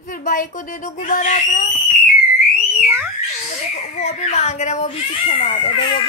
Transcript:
फिर भाई को दे दो गुब्बारा अपना। वो देखो वो भी मांग रहा है, वो भी चीखे मार रहा है, वो भी।